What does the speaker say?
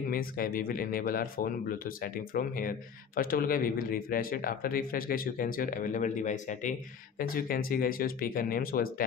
Means guys, we will enable our phone Bluetooth setting from here. First of all guys, we will refresh it. After refresh guys, you can see your available device setting. Once you can see guys, your speaker names was.